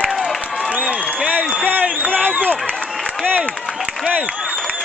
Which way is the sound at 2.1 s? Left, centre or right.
Right.